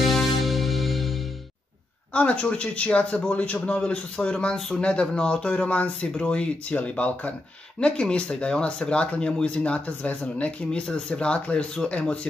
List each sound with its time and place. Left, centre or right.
0.0 s music: centre
2.1 s speech: left
4.6 s a man's voice: centre